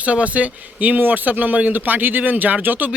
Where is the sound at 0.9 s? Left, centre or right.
Right.